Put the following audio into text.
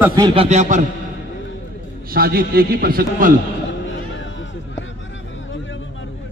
Feel करते हैं पर शाजिद एक ही पर।